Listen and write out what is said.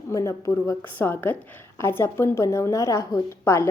मनपूर्वक स्वागत. आज आपण बनवणार आहोत पालक.